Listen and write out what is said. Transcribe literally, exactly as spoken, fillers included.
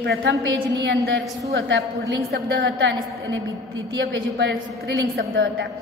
પ્રથમ પેજની અંદર શું હતા? પુલ્લિંગ શબ્દ હતા અને અને દ્વિતીય પેજ ઉપર સ્ત્રીલિંગ શબ્દ હતા.